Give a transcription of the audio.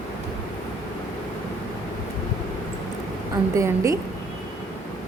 అంతే అండి.